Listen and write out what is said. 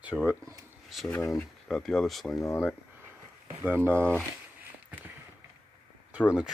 to it. So then got the other sling on it. Then threw it in the